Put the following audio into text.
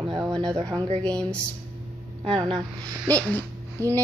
Know, another Hunger Games. I don't know. You